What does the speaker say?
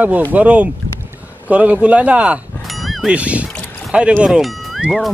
গরম গরমে কুলায় না, ইস হায় রে গরম। গরম।